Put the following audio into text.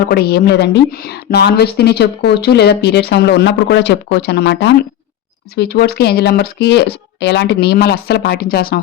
కూడా ఏం లేదండి. నాన్ వెజ్ తిని చెప్పుకోవచ్చు, లేదా పీరియడ్ సమయంలో ఉన్నప్పుడు కూడా చెప్పుకోవచ్చు అనమాట. స్విచ్ వర్డ్స్కి, ఏంజల్ నెంబర్స్కి ఎలాంటి నియమాలు అస్సలు పాటించాల్సిన.